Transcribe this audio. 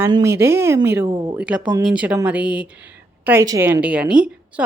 మీదే మీరు ఇట్లా పొంగించడం మరి ట్రై చేయండి అని. సో,